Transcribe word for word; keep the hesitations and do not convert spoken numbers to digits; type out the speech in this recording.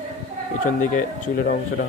পেছন দিকে চুলের অংশটা।